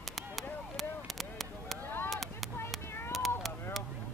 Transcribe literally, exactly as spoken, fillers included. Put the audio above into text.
Stay down, stay down. There you go. Good job. Good play, Meryl. Good job, Meryl.